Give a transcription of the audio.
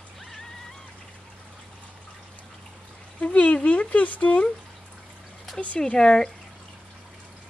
Baby Piston. Hey, sweetheart.